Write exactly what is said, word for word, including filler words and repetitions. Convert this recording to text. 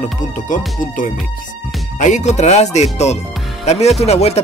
punto com punto m x. Ahí encontrarás de todo. También date una vuelta.